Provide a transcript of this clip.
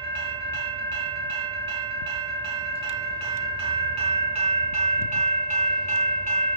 (no speech)